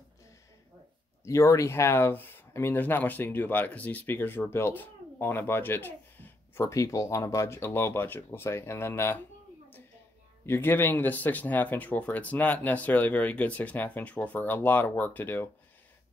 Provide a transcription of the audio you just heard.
You already have, I mean, there's not much they can do about it because these speakers were built on a budget for people on a budget, a low budget, we'll say. And then you're giving the 6.5 inch woofer, it's not necessarily a very good 6.5 inch woofer, a lot of work to do.